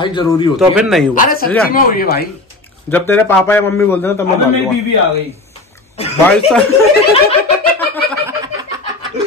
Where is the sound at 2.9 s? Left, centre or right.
Centre.